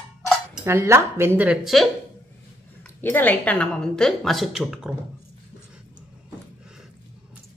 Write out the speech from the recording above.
நல்லா வெந்துருச்சு. இதை லைட்டாக நம்ம வந்து மசிச்சு விட்டுக்குருவோம்.